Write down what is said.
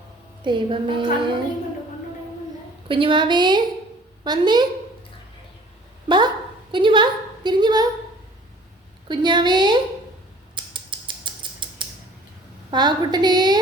ദൈവമേ. കുഞ്ഞുവാവേ വന്നേ, വാ കുഞ്ഞു വാ, തിരിഞ്ഞു വാ കുഞ്ഞാവേ, വാ കുട്ടനേ.